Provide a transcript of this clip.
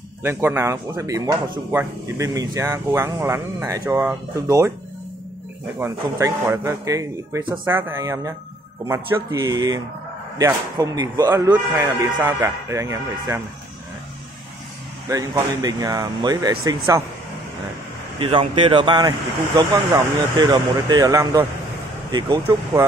Nên con nào nó cũng sẽ bị móp vào xung quanh, thì bên mình sẽ cố gắng lắn lại cho tương đối. Đấy, còn không tránh khỏi các cái vết sát sát này anh em nhé. Còn mặt trước thì đẹp, không bị vỡ lướt hay là bị sao cả. Đây anh em có thể xem này. Đây những con bên mình mới vệ sinh xong. Đấy. Thì dòng TR3 này thì cũng giống các dòng như TR1 hay TR5 thôi. Thì cấu trúc.